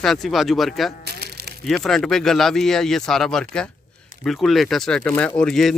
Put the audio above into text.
Fancy बाजू work है, ये फ्रंट पे गला भी है, ये सारा वर्क है, बिल्कुल लेटेस्ट आइटम है। और ये।